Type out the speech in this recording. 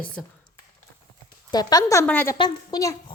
됐어. 자, 빵도 한번 하자. 빵, 꾸냐.